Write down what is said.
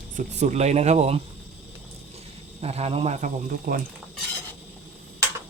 สุดๆเลยนะครับผม น่าทานมากๆครับผมทุกคน